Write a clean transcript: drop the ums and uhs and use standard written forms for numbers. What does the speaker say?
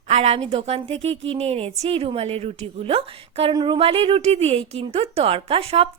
আর আমি দোকান থেকে কিনে এনেছি এই রুমালের রুটিগুলো, কারণ রুমালি রুটি দিয়েই কিন্তু তড়কা সব।